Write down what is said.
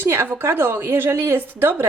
Awokado, jeżeli jest dobre,